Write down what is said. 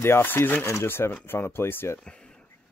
The off season and just haven't found a place yet.